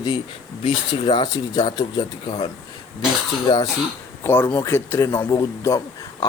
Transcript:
যদি বৃশ্চিক রাশির জাতক জাতিকা হন, বৃশ্চিক রাশি কর্মক্ষেত্রে নব উদ্যম।